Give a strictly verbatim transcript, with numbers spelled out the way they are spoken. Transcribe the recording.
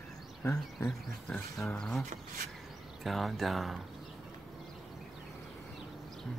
Calm down.